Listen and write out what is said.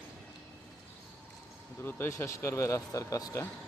দ্রুতই শেষ করবে রাস্তার কাজটা।